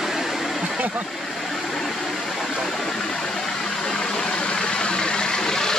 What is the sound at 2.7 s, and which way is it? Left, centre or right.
Engine, centre.